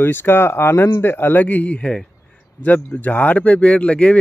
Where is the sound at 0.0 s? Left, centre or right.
Left.